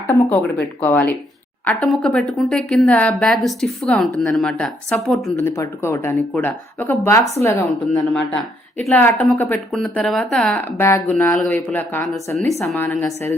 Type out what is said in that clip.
అట్టముక్క ఒకటి పెట్టుకోవాలి. అట్టముక్క పెట్టుకుంటే కింద బ్యాగ్ స్టిఫ్గా ఉంటుందన్నమాట, సపోర్ట్ ఉంటుంది పట్టుకోవటానికి కూడా, ఒక బాక్స్ లాగా ఉంటుందన్నమాట. ఇట్లా అట్టముక్క పెట్టుకున్న తర్వాత బ్యాగ్ నాలుగు వైపులా కార్నర్స్ అన్ని సమానంగా సరి.